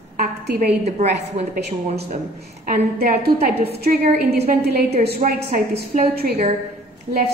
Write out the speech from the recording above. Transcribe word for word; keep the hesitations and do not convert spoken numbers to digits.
Activate the breath when the patient wants them. And there are two types of trigger in these ventilators. Right side is flow trigger, left